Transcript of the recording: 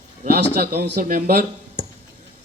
రాష్ట్ర council member.